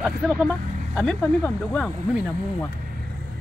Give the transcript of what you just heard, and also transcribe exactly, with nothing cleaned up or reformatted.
Akisema kwamba amempa mimba mdogo wangu, mimi namuua.